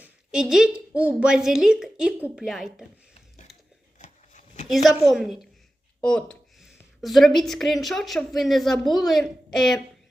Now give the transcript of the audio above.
Ідіть у Базилік і купляйте. І запомніть, от, зробіть скріншот, щоб ви не забули.